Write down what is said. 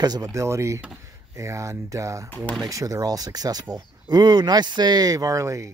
Because of ability, and we want to make sure they're all successful. Ooh, nice save, Arlie.